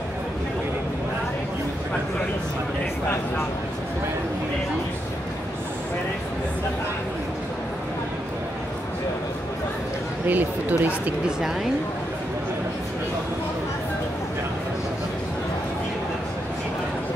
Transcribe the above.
Really futuristic design.